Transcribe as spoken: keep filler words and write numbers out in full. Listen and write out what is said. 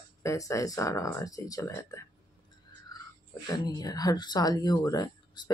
पैसा है सारा ऐसे ही चला जाता है। पता नहीं यार, हर साल ये हो रहा है।